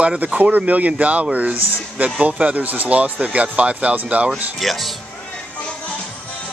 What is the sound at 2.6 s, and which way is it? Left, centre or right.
Speech, right.